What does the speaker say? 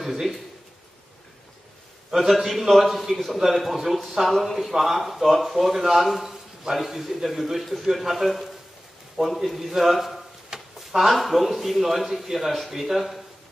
Sie sich. 1997 ging es um seine Pensionszahlungen. Ich war dort vorgeladen, weil ich dieses Interview durchgeführt hatte. Und in dieser Verhandlung, 97, 4 Jahre später,